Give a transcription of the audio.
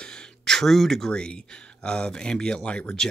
True degree of ambient light rejection.